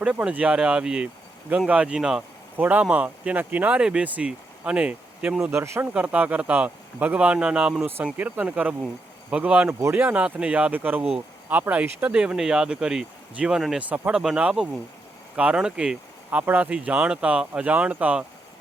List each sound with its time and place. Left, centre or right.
0.0 s speech: centre
2.6 s speech: centre
5.5 s speech: right
5.9 s speech: centre
14.2 s speech: centre